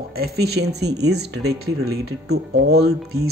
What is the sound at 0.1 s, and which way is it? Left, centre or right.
Speech, right.